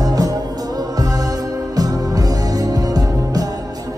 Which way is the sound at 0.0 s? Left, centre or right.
Right.